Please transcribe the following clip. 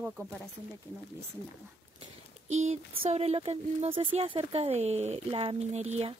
A comparación de que no hubiese nada. Y sobre lo que nos decía acerca de la minería,